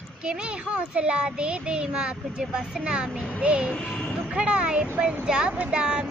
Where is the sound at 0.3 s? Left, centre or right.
Right.